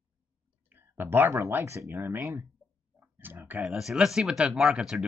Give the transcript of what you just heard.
But Barbara likes it, you know what I mean? Okay, let's see. Let's see what the markets are doing.